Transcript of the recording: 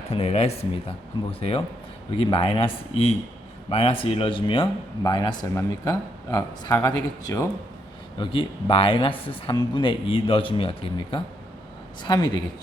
나타내라 했습니다. 한번 보세요. 여기 마이너스 2, 마이너스 1 넣어주면 마이너스 얼마입니까? 아, 4가 되겠죠. 여기 마이너스 3분의 2 넣어주면 어떻게 됩니까? 3이 되겠죠.